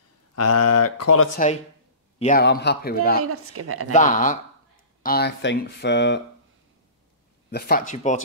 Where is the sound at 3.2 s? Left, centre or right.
Right.